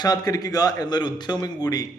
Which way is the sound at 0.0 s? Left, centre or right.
Left.